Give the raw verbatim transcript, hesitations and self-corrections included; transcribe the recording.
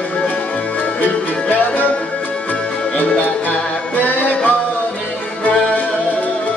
Be together in the happy hunting ground.